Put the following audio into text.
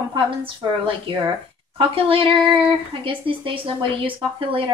Compartments for like your calculator. I guess these days nobody uses calculator.